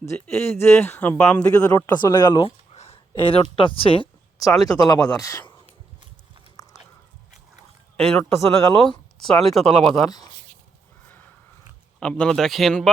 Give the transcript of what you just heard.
যে এই যে বাম দিকে যে রোডটা চলে গেল, এই রোডটা হচ্ছে চালিতাতলা বাজার। এই রোডটা চলে গেল চালিতাতলা বাজার। আপনারা দেখেন।